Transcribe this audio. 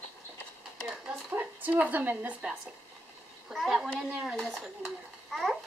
Here, let's put two of them in this basket. Put that one in there and this one in there.